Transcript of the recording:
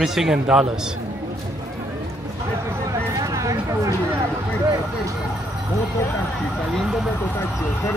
Everything in dollars. Mototaxi, saliendo mototaxi.